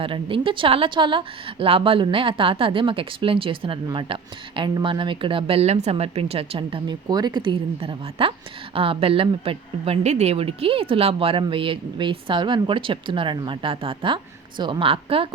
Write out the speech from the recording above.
ఇంకా చాలా చాలా లాభాలు ఉన్నాయి. ఆ తాత అదే మాకు ఎక్స్ప్లెయిన్ చేస్తున్నారు అనమాట. అండ్ మనం ఇక్కడ బెల్లం సమర్పించవచ్చంట. మీ కోరిక తీరిన తర్వాత బెల్లం ఇవ్వండి దేవుడికి, తులాభారం వేస్తారు అని కూడా చెప్తున్నారు అనమాట ఆ తాత. సో మా అక్క.